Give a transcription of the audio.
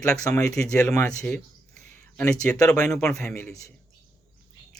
કેટલાક સમયથી જેલમાં છે અને ચૈતરભાઈનું પણ ફેમિલી છે.